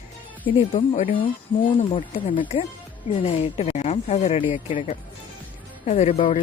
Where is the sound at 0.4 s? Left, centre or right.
Centre.